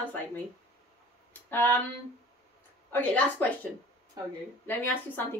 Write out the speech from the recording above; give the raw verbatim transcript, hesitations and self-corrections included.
Like me. Um, okay, last question. Okay. Let me ask you something.